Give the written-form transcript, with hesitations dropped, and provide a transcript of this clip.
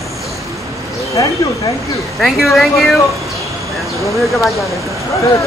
Thank you, thank you. Thank you, thank you. Romeo के बाद जाना है।